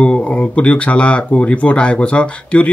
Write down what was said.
प्रयोगशालाको report आएको छ। त्यो।